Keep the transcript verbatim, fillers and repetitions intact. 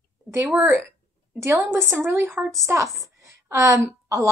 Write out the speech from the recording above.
They were dealing with some really hard stuff. Um, a lot.